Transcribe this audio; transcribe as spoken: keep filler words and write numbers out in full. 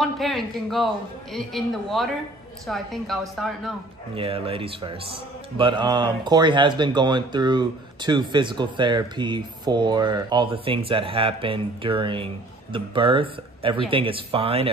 One parent can go in, in the water, so I think I'll start now. Yeah, ladies first. But um, Corey has been going through two physical therapy for all the things that happened during the birth. Everything yeah. is fine.